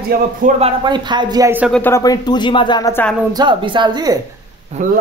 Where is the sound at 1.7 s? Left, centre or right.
Centre.